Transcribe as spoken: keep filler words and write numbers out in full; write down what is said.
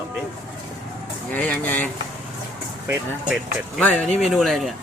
ไงยังไง เป็ดเป็ดเป็ด ไม่อันนี้เมนูอะไรเนี่ย